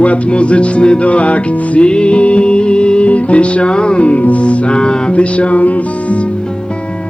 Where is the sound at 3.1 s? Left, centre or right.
Left.